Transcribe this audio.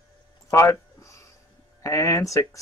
5 and 6.